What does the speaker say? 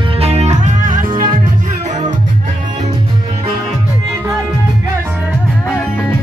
(no speech)